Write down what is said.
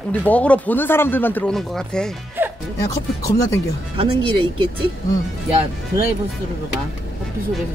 우리 먹으러 보는 사람들만 들어오는 것 같아. 그냥 커피 겁나 땡겨. 가는 길에 있겠지? 응. 야, 드라이브 스루로 가. 커피숍에서.